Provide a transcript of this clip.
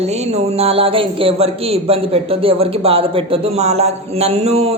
నువ్వు నాలాగా ఇంకెవ్వరికి ఇబ్బంది పెట్టొద్దు, ఎవరికి బాధ పెట్టొద్దు. మాలా నన్ను.